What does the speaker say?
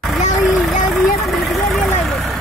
यार ये तो वीडियो।